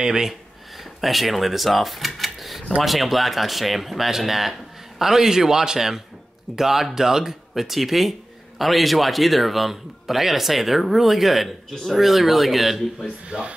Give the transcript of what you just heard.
Maybe. I'm actually gonna leave this off. I'm watching a Blackout stream. Imagine that. I don't usually watch him. God Doug with TP. I don't usually watch either of them, but I gotta say, they're really good. Really, really good.